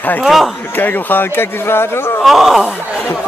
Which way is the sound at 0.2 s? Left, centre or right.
Centre.